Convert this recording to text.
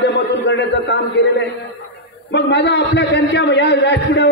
माध्यमातून करण्याचं काम केलेलं आहे. मग माझा आपल्या त्यांच्या या व्यासपीठावर.